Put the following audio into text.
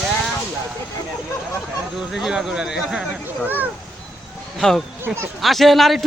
আসেন আর একটু।